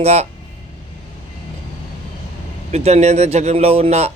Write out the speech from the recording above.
విత్తన నియంత్రణ చట్టంలో ఉన్న.